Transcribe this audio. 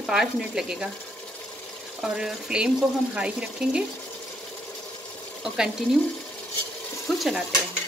5 minute लगेगा और flame को हम हाई रखेंगे और कंटिन्यू इसको चलाते रहेंगे।